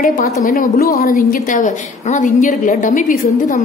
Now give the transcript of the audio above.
பார்த்த மாதிரி நம்ம ப்ளூ ஆரஞ்சு இங்கே தேவை, ஆனால் அது இங்கே இருக்குல்ல. டம்மி பீஸ் வந்து நம்ம.